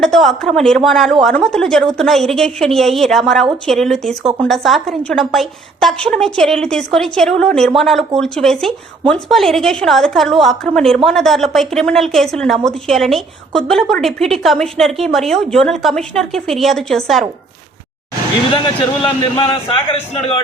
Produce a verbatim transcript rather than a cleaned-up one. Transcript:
తో అక్రమ నిర్మాణాలు అనుమతులు జరుగుతున్న ఇరిగేషన్ ఏఈ రామారావు చర్యలు తీసుకోకుండా సహకరించడంపై తక్షణమే చర్యలు తీసుకుని చెరువులో నిర్మాణాలు కూల్చివేసి మున్సిపల్ ఇరిగేషన్ అధికారులు అక్రమ నిర్మాణదారులపై క్రిమినల్ కేసులు నమోదు చేయాలని కుత్బుల్లాపూర్ డిప్యూటీ కమిషనర్కి మరియు జోనల్ కమిషనర్కి ఫిర్యాదు చేశారు. ఈ విధంగా చెరువుల నిర్మాణం సహకరిస్తున్నాడు కాబట్టి.